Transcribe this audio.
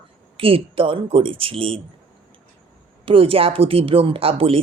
কীর্তন করেছিলেন। প্রজাপতি ব্রহ্মা বলে।